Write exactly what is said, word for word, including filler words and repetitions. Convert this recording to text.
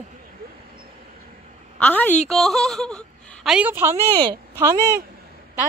아, 이거. 아, 이거 밤에, 밤에.